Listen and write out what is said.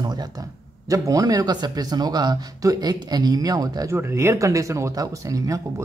हो जाता है। जब बोन मेरो का सप्रेशन होगा तो एक एनीमिया होता है, जो रेयर कंडीशन होता है, उस एनीमिया को।